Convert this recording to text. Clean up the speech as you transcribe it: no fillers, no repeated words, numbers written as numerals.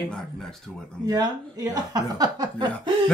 Next to it. And Yeah.